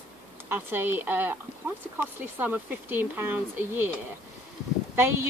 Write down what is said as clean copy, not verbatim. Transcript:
at a quite a costly sum of £15 a year. They